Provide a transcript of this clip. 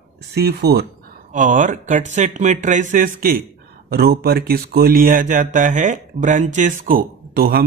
C4। और cut set matrices के रो पर किसको लिया जाता है? ब्रांचेस को। तो हम